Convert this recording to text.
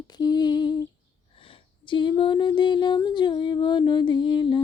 কি? জীবন দিলাম, জৈবন দিলাম।